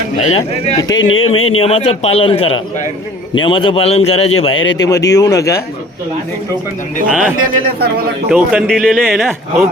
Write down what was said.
आहे ना? ते नियम आहे, नियमाचं पालन करा, नियमाचं पालन करा. जे बाहेर आहे ते मध्ये येऊ नका. हा, टोकन दिलेले आहे ना?